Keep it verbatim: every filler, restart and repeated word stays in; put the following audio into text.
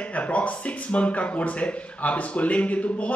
Approx six month का course है, आप इसको लेंगे तो बहुत।